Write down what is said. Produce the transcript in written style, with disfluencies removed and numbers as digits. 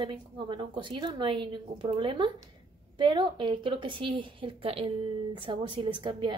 También con camarón cocido, no hay ningún problema, pero creo que sí el sabor sí les cambia.